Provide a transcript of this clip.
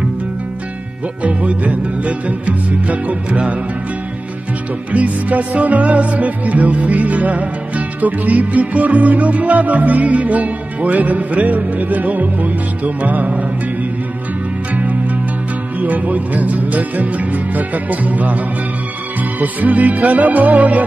Во овој ден летен ти си како бран, што плиска со насмевки делфина, што кипи ко рујно младо вино, во еден врел, еден опој што мами. И овој ден летен блика како план, ко слика на моја.